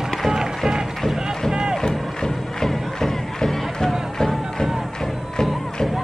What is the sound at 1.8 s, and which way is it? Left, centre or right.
Music, left.